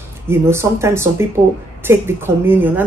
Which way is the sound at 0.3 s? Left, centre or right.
Centre.